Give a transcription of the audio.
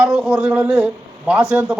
ವರದಿಗಳಲ್ಲಿ ಭಾಷೆ ಅಂತ.